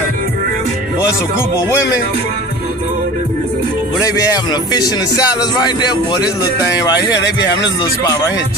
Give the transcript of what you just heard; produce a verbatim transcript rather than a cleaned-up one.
Boy, it's a group of women. But they be having a fish and the salads right there. Boy, this little thing right here, they be having this little spot right here.